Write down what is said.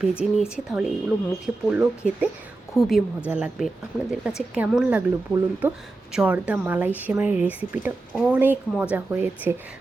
ভেজে নিয়েছি, তাহলে এগুলো মুখে পড়লেও খেতে খুবই মজা লাগবে। আপনাদের কাছে কেমন লাগলো বলুন তো? জর্দা মালাই সেমাইয়ের রেসিপিটা অনেক মজা হয়েছে।